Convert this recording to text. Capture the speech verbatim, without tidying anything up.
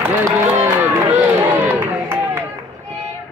जय जय.